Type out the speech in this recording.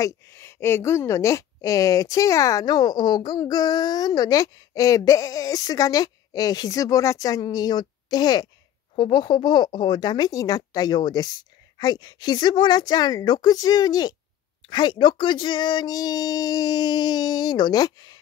い。軍のね、チェアのぐんぐんのね、ベースがね、ヒズボラちゃんによって、ほぼほぼダメになったようです。はい。ヒズボラちゃん62。はい。62のね、